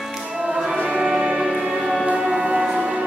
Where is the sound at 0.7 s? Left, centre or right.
Right.